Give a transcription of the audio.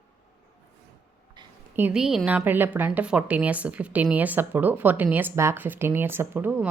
ఇది నా పెళ్ళప్పుడు అంటే 14 ఇయర్స్ 15 ఇయర్స్ అప్పుడు, 14 years back 15 years అప్పుడు.